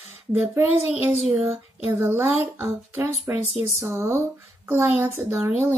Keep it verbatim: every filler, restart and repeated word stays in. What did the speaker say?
The pressing issue is the lack of transparency, so clients don't really.